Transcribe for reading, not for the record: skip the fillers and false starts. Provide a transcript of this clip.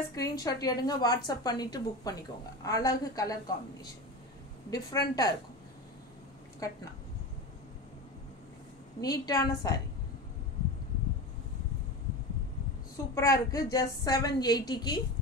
Screenshot எடுங்க, WhatsApp பண்ணிட்டு book பண்ணிக்கோங்க. அழகு கலர் காம்பினேஷன் டிஃப்ரெண்ட்டாக இருக்கும். கட்னா நீட்டான சாரி, சூப்பராக இருக்குது. ஜஸ்ட் 780க்கு.